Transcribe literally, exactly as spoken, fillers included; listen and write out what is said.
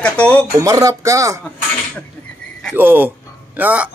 Katog. Umarap ka. Oh. Ya.